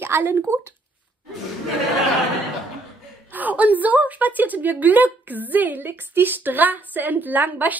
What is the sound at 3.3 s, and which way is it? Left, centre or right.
A woman's voice, right.